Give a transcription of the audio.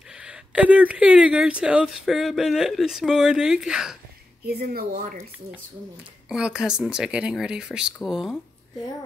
entertaining ourselves for a minute this morning. He's in the water, so he's swimming. While cousins are getting ready for school. They are.